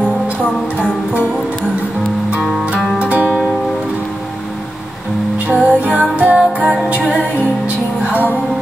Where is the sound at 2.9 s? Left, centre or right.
Right.